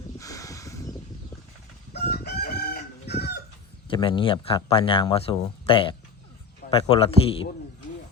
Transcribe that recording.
จะแม่นเงียบคักปานหยังบ่สู แตกไปคนละทีป